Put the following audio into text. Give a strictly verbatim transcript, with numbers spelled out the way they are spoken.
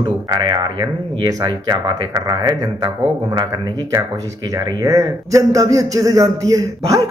अरे आर्यन, ये सारी क्या बातें कर रहा है? जनता को गुमराह करने की क्या कोशिश की जा रही है? जनता भी अच्छे से जानती है भाई।